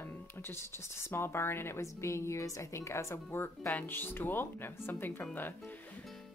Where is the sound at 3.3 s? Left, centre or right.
Left.